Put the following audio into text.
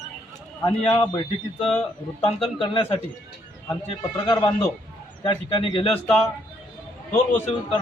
आणि या बैठकीचं वृत्तांकन करण्यासाठी आमचे पत्रकार बांधव त्या ठिकाणी गेले असता टोल वसूल.